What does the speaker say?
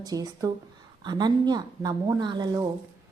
చేస్తూ అనన్య నమూనాలలో.